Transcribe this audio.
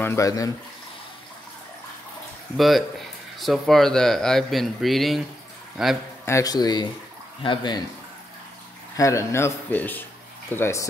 Run by them. But so far that I've been breeding, I've actually haven't had enough fish because I